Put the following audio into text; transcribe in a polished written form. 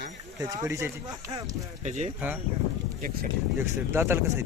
ह्याची कडीची याची? ह्याचे? हां. 61. 61. दाताला कसं आहे?